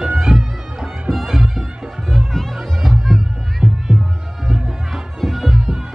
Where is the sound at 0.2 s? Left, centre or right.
Centre.